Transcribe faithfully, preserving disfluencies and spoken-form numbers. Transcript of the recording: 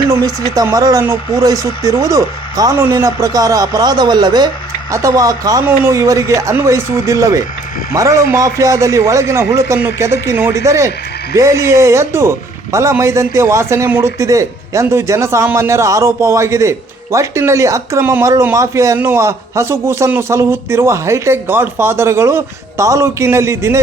ಮಣ್ಣು ಮಿಶ್ರಿತ ಮರಳನ್ನು ಪೂರೈಸುತ್ತಿರುವುದು ಕಾನೂನಿನ ಪ್ರಕಾರ ಅಪರಾಧವಲ್ಲವೇ? ಅಥವಾ ಕಾನೂನು ಇವರಿಗೆ ಅನ್ವಯಿಸುವುದಿಲ್ಲವೇ? ಮರಳು ಮಾಫಿಯಾದಲ್ಲಿ ಒಳಗಿನ ಹುಳುಕನ್ನು ಕೆದಕಿ ನೋಡಿದರೆ ಬೇಲಿಯೇ ಎದ್ದು ಫಲ ಮೈದಂತೆ ವಾಸನೆ ಮೂಡುತ್ತಿದೆ ಎಂದು ಜನಸಾಮಾನ್ಯರ ಆರೋಪವಾಗಿದೆ. ಒಟ್ಟಿನಲ್ಲಿ ಅಕ್ರಮ ಮರಳು ಮಾಫಿಯಾ ಎನ್ನುವ ಹಸುಗೂಸನ್ನು ಸಲಹುತ್ತಿರುವ high tech god ಫಾದರ್ಗಳು ತಾಲೂಕಿನಲ್ಲಿ ದಿನೇ.